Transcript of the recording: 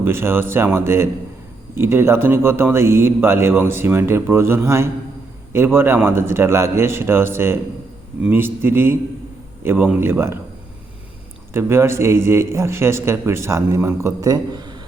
বিষয় হচ্ছে আমাদের ইটের গাঁথুনি করতে আমাদের ইট, বালি এবং সিমেন্টের প্রয়োজন হয়। এরপরে আমাদের যেটা লাগে সেটা হচ্ছে মিস্ত্রি এবং লেবার। তো ভিউয়ার্স, এই যে 100 স্কোয়ার ফিট ছাদ নির্মাণ করতে